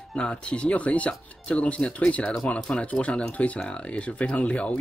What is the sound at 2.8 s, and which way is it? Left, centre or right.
Speech, left.